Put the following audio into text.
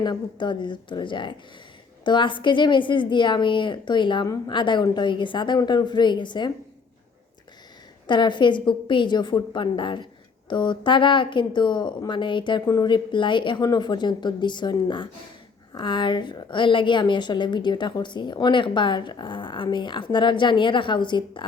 না ভোক্তা অধিদপ্তরে যায়। তো আজকে যে মেসেজ দিয়ে আমি তৈলাম, আধা ঘন্টা হয়ে গেছে, আধা ঘন্টার উপরে হয়ে গেছে। তারা ফেসবুক পেজও ফুড পান্ডার, তো তারা কিন্তু মানে এটার কোনো রিপ্লাই এখনও পর্যন্ত দিছেন না। আর এর লাগে আমি আসলে ভিডিওটা করছি। অনেকবার আমি আপনারা জানিয়ে রাখা উচিত।